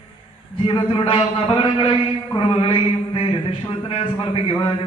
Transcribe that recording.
ജീവിതത്തിലുണ്ടാകുന്ന അപകടങ്ങളെയും കുറവുകളെയും ദൈവത്തിന് സമർപ്പിക്കുവാനും.